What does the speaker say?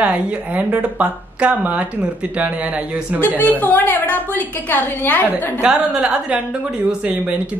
Android പക്ക മാറ്റി നിർത്തിയിട്ടാണ് ഞാൻ iOS-നെ പറ്റി ഫോൺ എവിടാ പോലും ഇക്കൊക്കെ അറിയില്ല. ഞാൻ കാരണം എന്തല്ല, അത് രണ്ടും കൂടി യൂസ് ചെയ്യുമ്പോൾ എനിക്ക്.